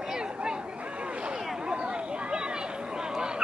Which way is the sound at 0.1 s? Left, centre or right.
Right.